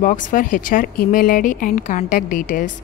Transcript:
Box for HR email ID and contact details.